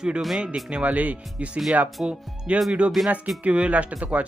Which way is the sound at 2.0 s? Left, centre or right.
Right.